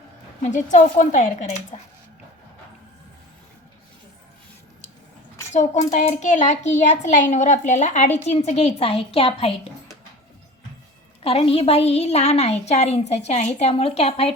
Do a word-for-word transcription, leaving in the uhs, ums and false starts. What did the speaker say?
म्हणजे चौकोन तयार करायचा. चौकोन तयार केला की याच लाईनवर आपल्याला अडीच इंच घ्यायचा आहे कॅप हाईट, कारण ही बाही ही लहान आहे, चार इंचाची आहे, त्यामुळे कॅप हाईट.